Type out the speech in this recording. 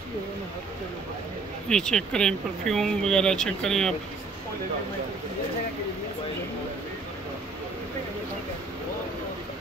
ये चेक करें, परफ्यूम वगैरह चेक करें आप।